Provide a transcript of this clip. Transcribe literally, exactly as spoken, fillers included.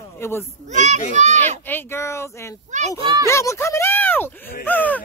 It was eight girls. Eight, eight girls and oh, that one coming out. Ah.